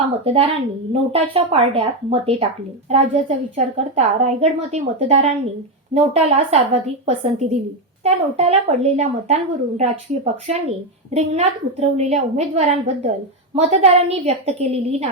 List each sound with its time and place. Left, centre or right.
0.3 s a woman's voice: centre
11.1 s a woman's voice: right